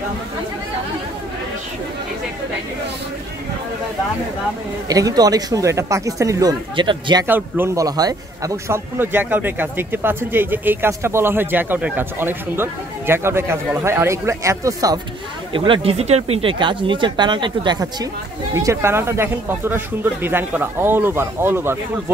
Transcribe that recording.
এটা কিন্তু অনেক সুন্দর, এটা পাকিস্তানি লোন, যেটা Jack out loan বলা হয়, এবং সম্পূর্ণ জ্যাক আউটের কাজ। দেখতে পাচ্ছেন যে এই যে এই কাজটা বলা হয় জ্যাক আউটের কাজ, অনেক সুন্দর জ্যাক আউটের কাজ বলা হয়। আর এগুলো এত সফট, এগুলো ডিজিটাল প্রিন্টের কাজ। নিচের প্যানেলটা একটু দেখাচ্ছি, নিচের প্যানেলটা দেখেন কতটা সুন্দর ডিজাইন করা, all over full.